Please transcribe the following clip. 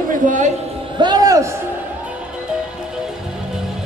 Huyền thoại VIRUS.